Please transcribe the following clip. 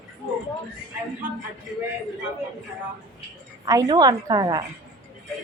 No, I have Adire, we have Ankara. I know Ankara.